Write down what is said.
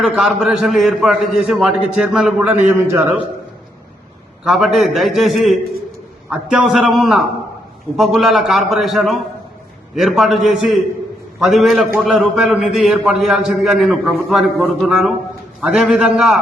కార్పొరేషన్లు ఏర్పాటు చేసి వాటికి చైర్మన్లు కూడా నియమించారు. కాబట్టి దయచేసి అత్యవసరం ఉన్న ఉపకులాల కార్పొరేషను ఏర్పాటు చేసి 10,000 కోట్ల రూపాయలు నిధి ఏర్పాటు చేయాల్సిందిగా నేను ప్రభుత్వాన్ని కోరుతున్నాను. అదేవిధంగా.